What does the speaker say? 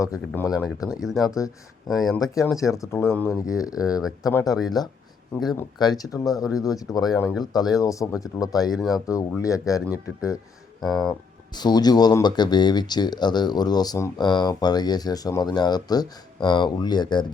ഒക്കെ കിട്ടുമ്പോഴാണ് കിട്ടുന്നത്. ഇതിനകത്ത് എന്തൊക്കെയാണ് ചേർത്തിട്ടുള്ളതെന്നൊന്നും എനിക്ക് വ്യക്തമായിട്ടറിയില്ല. എങ്കിലും കഴിച്ചിട്ടുള്ള ഒരു ഇത് വെച്ചിട്ട് പറയുകയാണെങ്കിൽ തലേ ദിവസം വെച്ചിട്ടുള്ള തൈരിനകത്ത് ഉള്ളിയൊക്കെ അരിഞ്ഞിട്ടിട്ട് സൂചി ഗോതമ്പൊക്കെ വേവിച്ച് അത് ഒരു ദിവസം പഴകിയ ശേഷം അതിനകത്ത് ഉള്ളിയൊക്കെ അരിഞ്ഞ്.